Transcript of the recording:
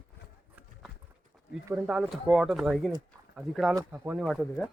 इथपर्यंत आलो थकवा वाटत आहे की नाही? आज इकडे आलो थकवा नाही वाटत आहे का?